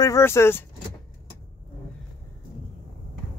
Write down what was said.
Reverses.